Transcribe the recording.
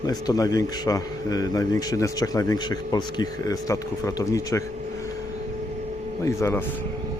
No jest to jeden z trzech największych polskich statków ratowniczych. No i zaraz.